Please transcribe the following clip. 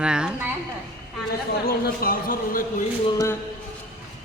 సొరలు ఉన్నాయి, పాలసొరలు ఉన్నాయి, కొయ్యలు ఉన్నాయి.